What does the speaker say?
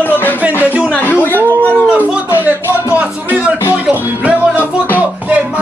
Solo depende de una luz. Voy a tomar una foto de cuánto ha subido el pollo. Luego la foto de.